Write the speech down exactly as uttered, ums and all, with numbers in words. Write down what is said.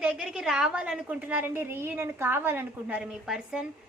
దగ్గరికి రావాలనుకుంటున్నారండి, రీయూనియన్ కావాలనుకుంటున్నారు మీ పర్సన్.